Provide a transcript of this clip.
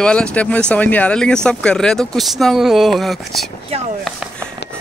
वाला स्टेप मुझे समझ नहीं आ रहा, लेकिन सब कर रहे हैं तो कुछ ना वो होगा, कुछ क्या होगा।